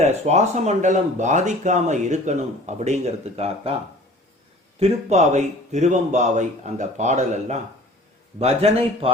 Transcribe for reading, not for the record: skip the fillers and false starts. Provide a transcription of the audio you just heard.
சுவாச மண்டலம் பாதிக்காம இருக்கணும் அப்படிங்கிறதுக்காகத்தான் திருப்பாவை திருவெம்பாவை அந்த பாடலெல்லாம் பஜனை.